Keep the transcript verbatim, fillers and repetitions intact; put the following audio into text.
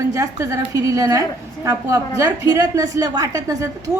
जास्त जरा फिरिलं नाही आपोआप. जर फिरत नसलं, वाटत नसलं तर थोडं.